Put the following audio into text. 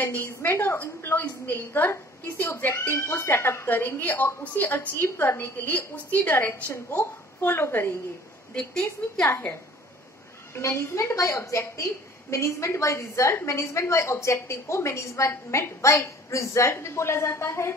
Management और employees मिलकर किसी ऑब्जेक्टिव को सेटअप करेंगे और उसे अचीव करने के लिए उसी डायरेक्शन को फॉलो करेंगे। देखते हैं इसमें क्या है। Management by objective, management by result. Management by objective को management by result भी बोला जाता है।